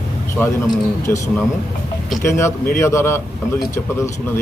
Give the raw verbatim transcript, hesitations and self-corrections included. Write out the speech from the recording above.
స్వాధీనము చేస్తున్నాము. ముఖ్యంగా మీడియా ద్వారా అందరికీ చెప్పదలుచుకున్నది.